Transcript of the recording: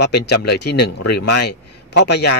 ว่าเป็นจำเลยที่ 1 หรือไม่ เพราะพยาน